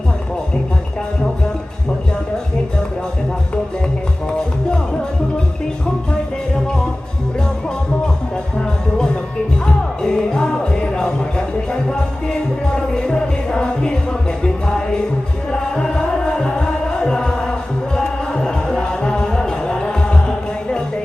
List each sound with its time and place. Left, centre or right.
10.0 s music: centre